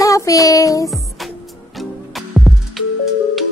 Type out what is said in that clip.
Hafiz.